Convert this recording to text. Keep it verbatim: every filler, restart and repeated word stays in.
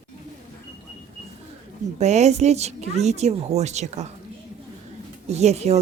Безліч квітів в горщиках. Є фіолетові.